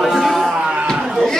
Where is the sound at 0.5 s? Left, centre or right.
Right.